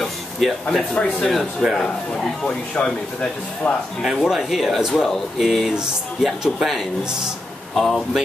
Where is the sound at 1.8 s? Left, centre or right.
Centre.